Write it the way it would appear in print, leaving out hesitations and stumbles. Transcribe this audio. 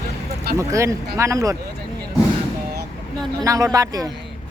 เมื่อคืนมานำรถ นั่งรถบัสติ